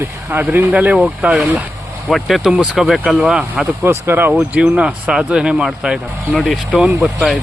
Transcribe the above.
ಅದರಿಂದಲೇ ಹೋಗ್ತಾವೆಲ್ಲ. ಹೊಟ್ಟೆ ತುಂಬಿಸ್ಕೋಬೇಕಲ್ವಾ, ಅದಕ್ಕೋಸ್ಕರ ಅವು ಜೀವನ ಸಾಧನೆ ಮಾಡ್ತಾ ಇದ್ದಾವೆ. ನೋಡಿ, ಸ್ಟೋನ್ ಬರ್ತಾ ಇದೆ.